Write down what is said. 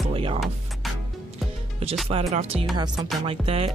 The way off. But just slide it off till you have something like that.